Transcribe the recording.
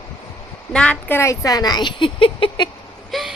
नाद करायचा नाही.